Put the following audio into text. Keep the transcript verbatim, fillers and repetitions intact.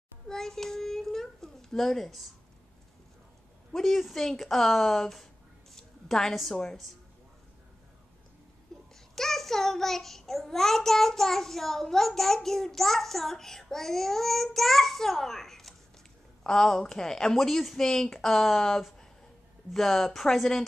What do you know? Lotus. What do you think of dinosaurs? Dinosaur, what what dinosaur? What do dinosaur? What do dinosaur? Oh, okay. And what do you think of the president?